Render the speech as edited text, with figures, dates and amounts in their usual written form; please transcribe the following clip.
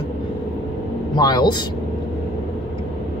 miles.